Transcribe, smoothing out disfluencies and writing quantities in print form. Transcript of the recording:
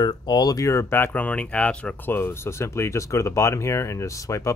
All of your background running apps are closed. So simply just go to the bottom here and just swipe up.